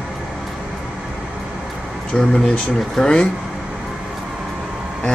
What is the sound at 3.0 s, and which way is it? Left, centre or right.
Speech, centre.